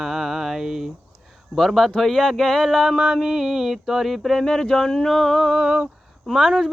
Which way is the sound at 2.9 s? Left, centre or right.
Centre.